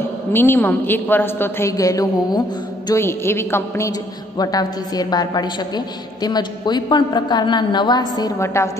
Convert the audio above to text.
Minimum એક વર્ષ તો થઈ ગયેલું હોવું જોઈએ, એવી કંપની જ વટાવથી શેર બહાર પાડી શકે. તેમજ કોઈ પણ પ્રકારના નવા શેર વટાવથી.